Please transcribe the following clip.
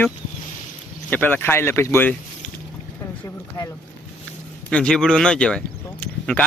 એ પેલા ખાઈ લે પછી બોલે. શીબડું ખાઈ લો. જીબડું ન કહેવાય.